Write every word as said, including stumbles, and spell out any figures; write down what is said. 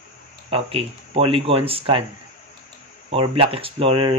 Okay, Polygon Scan or Block Explorer.